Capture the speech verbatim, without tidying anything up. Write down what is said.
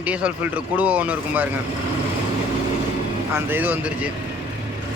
Diesel filter குடுவை ஒன்று இருக்கும் பாருங்க, அந்த இது வந்துருச்சு.